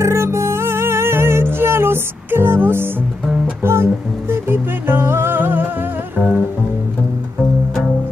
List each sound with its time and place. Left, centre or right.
0.0 s music: right